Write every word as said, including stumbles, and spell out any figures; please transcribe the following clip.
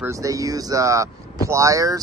They use uh, pliers.